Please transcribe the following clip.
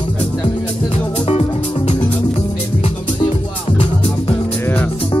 Yeah.